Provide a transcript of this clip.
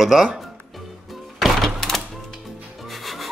Da?